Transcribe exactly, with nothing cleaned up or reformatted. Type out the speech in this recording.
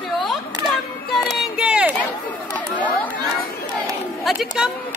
कम करेंगे, अज कम।